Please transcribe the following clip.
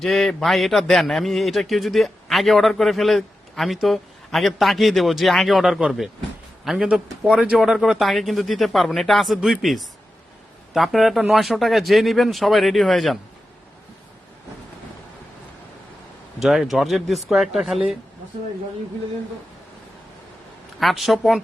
যে ভাই এটা দেন, আমি এটা কেউ যদি আগে অর্ডার করে ফেলে আমি তো আগে তাকেই দেবো, যে আগে অর্ডার করবে। আমি কিন্তু পরে যে অর্ডার করবে তাকে কিন্তু দিতে পারবো না। এটা আছে 2 পিস, তো আপনারা একটা 900 টাকা যে নিবেন সবাই রেডি হয়ে যান। জর্জেট this কয়েকটা খালি 850।